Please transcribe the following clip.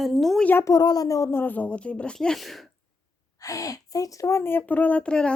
Ну, я порола неодноразово цей браслет. Цей червоний я порола три рази.